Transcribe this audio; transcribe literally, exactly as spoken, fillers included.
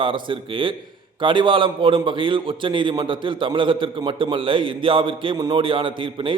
அரசிற்கு கடிவாளம் போடும் வகையில் உச்சநீதிமன்றத்தில் தமிழகத்திற்கு மட்டுமல்ல, இந்தியாவிற்கே முன்னோடியான தீர்ப்பினை.